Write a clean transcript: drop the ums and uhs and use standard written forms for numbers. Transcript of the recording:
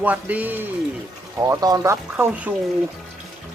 วัสดี ขอต้อนรับเข้าสู่